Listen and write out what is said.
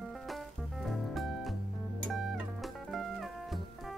(no speech)